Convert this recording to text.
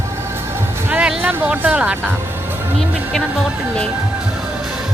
അതെല്ലാം ബോട്ടുകളാട്ടോ, മീൻ പിടിക്കണ ബോട്ടില്ലേ.